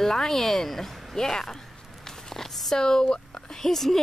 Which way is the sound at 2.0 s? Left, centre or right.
Centre.